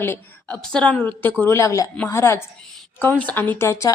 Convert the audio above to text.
अप्सरा नृत्य करू लागल्या. महाराज कंस आणि त्याच्या.